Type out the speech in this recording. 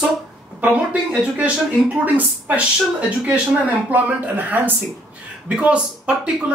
So promoting education, including special education and employment enhancing, because particular.